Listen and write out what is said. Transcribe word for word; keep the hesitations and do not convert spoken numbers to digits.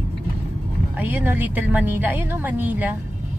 Ayun oh, Little Manila. Ayun oh, Manila.